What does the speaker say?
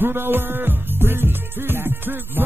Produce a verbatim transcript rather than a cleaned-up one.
To the way, P E six.